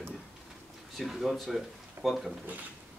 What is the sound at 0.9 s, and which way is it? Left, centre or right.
Speech, centre.